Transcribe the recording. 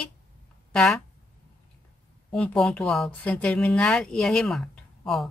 tá? Um ponto alto sem terminar e arremato, ó.